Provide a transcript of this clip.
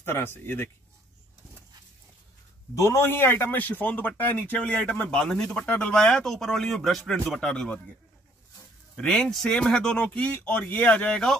तरह से ये देखिए, दोनों ही आइटम में शिफॉन दुपट्टा है। नीचे वाली आइटम में बांधनी दुपट्टा डलवाया है तो ऊपर वाली में ब्रश प्रिंट दुपट्टा डलवा दिया। रेंज सेम है दोनों की। और ये आ जाएगा।